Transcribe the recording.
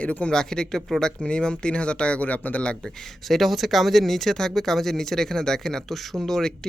এরকম রাখির একটা প্রোডাক্ট মিনিমাম 3000 টাকা করে আপনাদের লাগবে। সো এটা হচ্ছে কামিজের নিচে থাকবে। কামিজের নিচের এখানে দেখেন এত সুন্দর একটি।